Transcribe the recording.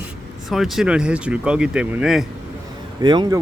설치를 해 줄 거기 때문에 외형적으로.